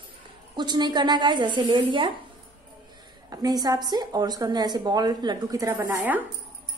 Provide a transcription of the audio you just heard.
कुछ नहीं करना गाइस, ऐसे ले लिया अपने हिसाब से और उसके अंदर ऐसे बॉल लड्डू की तरह बनाया।